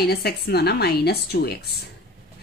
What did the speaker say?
Minus X എന്ന് പറഞ്ഞാൽ -2x.